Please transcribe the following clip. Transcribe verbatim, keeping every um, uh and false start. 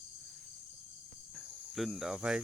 รุ่นต่อไป.